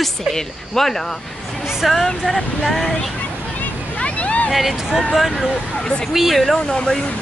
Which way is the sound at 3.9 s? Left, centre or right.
Left.